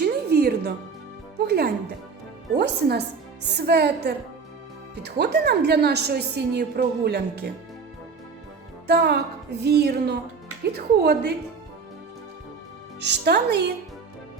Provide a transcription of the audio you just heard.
Чи невірно? Погляньте, ось у нас светр. Підходить нам для нашої осінньої прогулянки? Так, вірно, підходить. Штани.